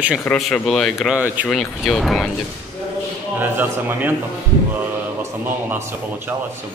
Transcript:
Очень хорошая была игра, чего не хватило команде? Реализация моментов. В основном у нас все получалось, все.